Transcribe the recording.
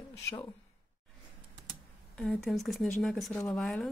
Show. Tiems, kas nežino, kas yra Love Island.